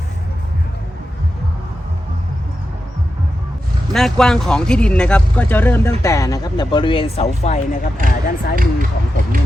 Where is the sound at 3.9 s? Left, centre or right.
Centre; by 8.6 s left.